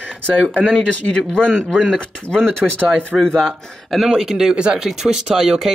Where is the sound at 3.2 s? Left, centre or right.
Centre.